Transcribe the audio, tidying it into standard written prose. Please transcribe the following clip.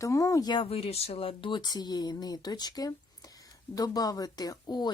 Тому я вирішила до цієї ниточки додати.